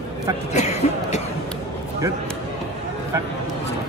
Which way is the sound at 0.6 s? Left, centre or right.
Left.